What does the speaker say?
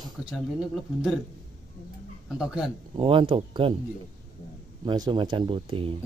Rogojampi ini kula bunder. Antogan. Oh, Antogan. Masuk Macan Putih.